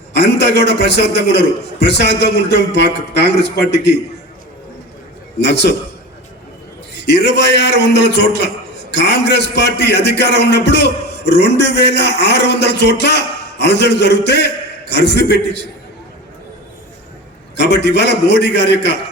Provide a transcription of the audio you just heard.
అంతా కూడా ప్రశాంతంగా ఉన్నారు. ప్రశాంతంగా ఉండటం కాంగ్రెస్ పార్టీకి నచ్చదు. 2600 చోట్ల కాంగ్రెస్ పార్టీ అధికారం ఉన్నప్పుడు 2600 చోట్ల అలజడి జరిగితే కర్ఫ్యూ పెట్టించింది. కాబట్టి ఇవాళ మోడీ గారి యొక్క